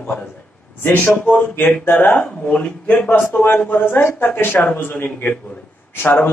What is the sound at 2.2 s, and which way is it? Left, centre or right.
Speech, centre.